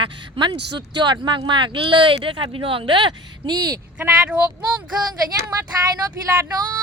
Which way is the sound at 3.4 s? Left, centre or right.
Right.